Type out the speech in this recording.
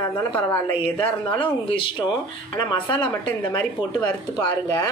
இருந்தாலும் பரவாயில்ல, எதாக இருந்தாலும் உங்கள் இஷ்டம். ஆனால் மசாலா மட்டும் இந்த மாதிரி போட்டு வறுத்து பாருங்கள்.